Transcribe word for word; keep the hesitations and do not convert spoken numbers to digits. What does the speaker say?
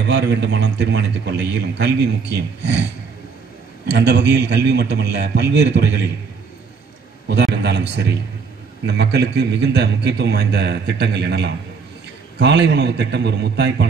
எவ்வாறு வேண்டுமானாலும் தீர்மானித்துக் கொள்ள இயலும். கல்வி முக்கியம். அந்த வகையில் கல்வி மட்டுமல்ல, பல்வேறு துறைகளில் உதாரணம் இருந்தாலும் சரி, இந்த மக்களுக்கு மிகுந்த முக்கியத்துவம் வாய்ந்த திட்டங்கள் எனலாம். காலை உணவு திட்டம் ஒரு முத்தாய்ப்பான.